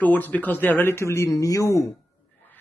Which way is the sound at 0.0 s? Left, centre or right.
Left.